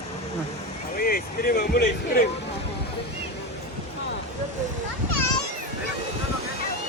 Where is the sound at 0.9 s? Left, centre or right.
Left.